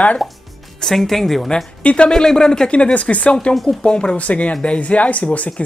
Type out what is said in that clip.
Você entendeu, né? E também lembrando que aqui na descrição tem um cupom para você ganhar 10 reais se você quiser.